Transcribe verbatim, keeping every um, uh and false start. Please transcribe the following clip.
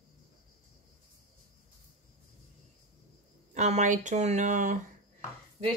Am aici un uh,